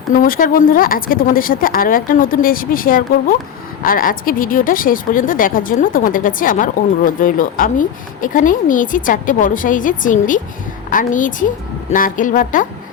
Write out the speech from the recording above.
নমস্কার বন্ধুরা, আজকে তোমাদের সাথে আরও একটা নতুন রেসিপি শেয়ার করব। আর আজকে ভিডিওটা শেষ পর্যন্ত দেখার জন্য তোমাদের কাছে আমার অনুরোধ রইল। আমি এখানে নিয়েছি চারটে বড় সাইজের চিংড়ি, আর নিয়েছি নারকেল বাটা।